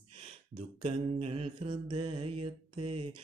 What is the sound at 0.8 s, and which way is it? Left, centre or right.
Speech, right.